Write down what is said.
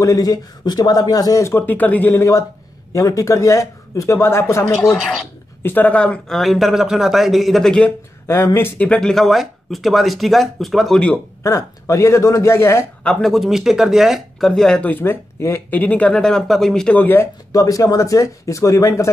ले लीजिए। उसके बाद आप यहाँ से इसको टिक कर दीजिए। लेने के बाद यहाँ पे टिक कर दिया है। उसके बाद आपको सामने को इस तरह का इंटरफेस ऑप्शन आता है। इधर देखिए मिक्स इफेक्ट लिखा हुआ है, उसके बाद स्टिकर, उसके बाद ऑडियो, है ना। और ये जो दोनों दिया गया है, आपने कुछ मिस्टेक कर दिया है तो इसमें ये एडिटिंग करने टाइम आपका कोई मिस्टेक हो गया है तो आप इसका मदद से इसको रिवाइंड कर सकते।